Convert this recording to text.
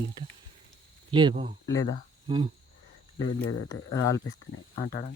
లేదు బా. లేదా? లేదు లేదు, అయితే రాల్పిస్తున్నాయి అంటాడు.